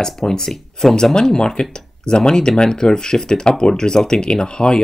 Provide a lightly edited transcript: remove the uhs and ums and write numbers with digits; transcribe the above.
as point C. From the money market, the money demand curve shifted upward, resulting in a higher